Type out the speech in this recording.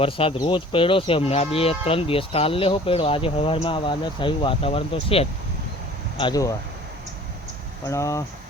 વરસાદ રોજ પડ્યો છે અમને આ 2-3 દિવસ. કાલે હો પડ્યો, આજે સવારમાં આ વાદળછાયું વાતાવરણ તો છે જ. આ જો, પણ.